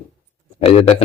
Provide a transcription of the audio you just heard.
এই যে দেখেন।